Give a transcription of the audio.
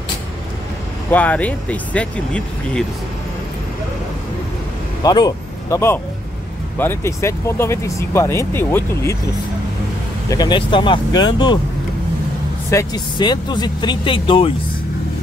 47 litros, guerreiros. Parou, tá bom. 47,95, 48 litros. E a caminhonete está marcando 732.